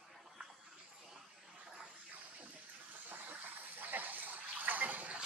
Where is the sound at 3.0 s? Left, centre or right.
Right.